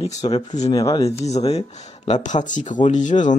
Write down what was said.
Serait plus générale et viserait la pratique religieuse en.